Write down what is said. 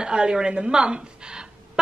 Earlier on in the month.